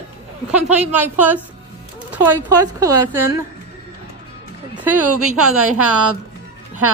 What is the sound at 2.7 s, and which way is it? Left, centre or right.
Speech, centre.